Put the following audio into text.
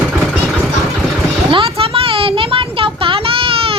Los txhob muab, neb muab ncau pav mas.